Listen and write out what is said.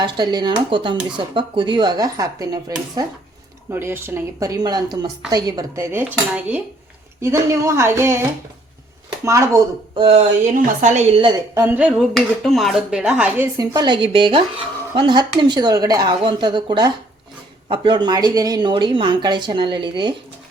ಲಾಸ್ಟಲ್ಲಿ ನಾನು ಕೊತ್ತಂಬರಿ ಸೊಪ್ಪು ಕುದಿಯುವಾಗ ಹಾಕ್ತೇನೆ ಫ್ರೆಂಡ್ಸ್. ನೋಡಿ, ಎಷ್ಟು ಚೆನ್ನಾಗಿ ಪರಿಮಳ ಅಂತೂ ಮಸ್ತಾಗಿ ಬರ್ತಾಯಿದೆ ಚೆನ್ನಾಗಿ. ಇದನ್ನು ನೀವು ಹಾಗೆ ಮಾಡ್ಬೋದು, ಏನು ಮಸಾಲೆ ಇಲ್ಲದೆ, ಅಂದರೆ ರುಬ್ಬಿ ಬಿಟ್ಟು ಮಾಡೋದು ಬೇಡ. ಹಾಗೆ ಸಿಂಪಲ್ಲಾಗಿ ಬೇಗ ಒಂದು 10 ನಿಮಿಷದೊಳಗಡೆ ಆಗುವಂಥದ್ದು ಕೂಡ ಅಪ್ಲೋಡ್ ಮಾಡಿದ್ದೇನೆ ನೋಡಿ, ಮಾಂಕಾಳಿ ಚಾನಲಲ್ಲಿದೆ.